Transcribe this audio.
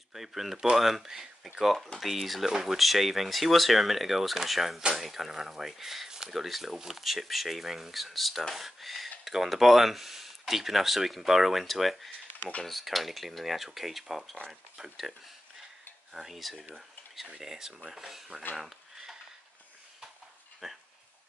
Paper in the bottom. We got these little wood shavings. He was here a minute ago, I was going to show him, but he kind of ran away. We got these little wood chip shavings and stuff to go on the bottom, deep enough so we can burrow into it. Morgan's currently cleaning the actual cage part, so I poked it. He's over there somewhere, running around. Yeah.